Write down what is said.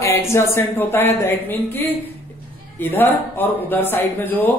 adjacent होता है, that mean कि इधर और उधर साइड में जो